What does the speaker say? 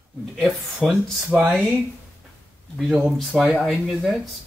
Und f von 2, wiederum 2 eingesetzt.